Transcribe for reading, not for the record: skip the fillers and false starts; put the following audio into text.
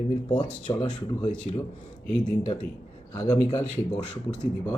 পথ চলা শুরু হয়েছিল এই দিনটাতেই। আগামীকাল সেই বর্ষপূর্তি দিবস।